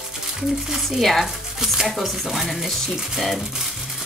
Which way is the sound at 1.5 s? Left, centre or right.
Centre.